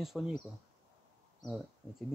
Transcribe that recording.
Soigné, quoi. Ouais, elle était bien.